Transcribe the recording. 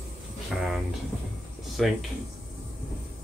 And the sink.